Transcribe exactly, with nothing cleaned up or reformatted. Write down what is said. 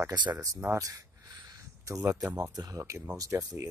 Like I said, it's not to let them off the hook. It most definitely